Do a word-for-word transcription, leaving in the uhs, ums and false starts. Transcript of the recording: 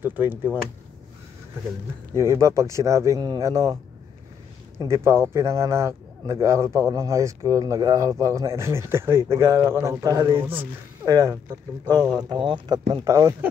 To twenty-one. Tagal na. Yung iba pag sinabing ano, hindi pa ako pinanganak, nag-aaral pa ako ng high school, nag-aaral pa ako ng elementary, nag-aaral ako ng college. Ayan. Tatlong taon. Oo, oh, tama, tatlong taon.